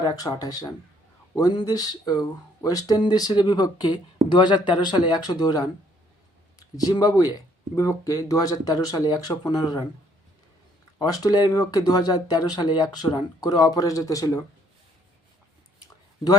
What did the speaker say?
128 run. West ইন্ডিজের বিপক্ষে 2013 সালে 102 রান, জিম্বাবুয়ে বিপক্ষে 2013 সালে 115 রান, অস্ট্রেলিয়ার বিপক্ষে 2013 সালে 100 রান করে অপরাজিত ছিল। দু।